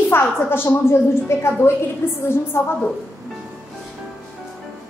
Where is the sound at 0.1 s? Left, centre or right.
Left.